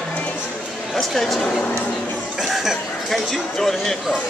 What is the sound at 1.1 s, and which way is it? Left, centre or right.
Speech, centre.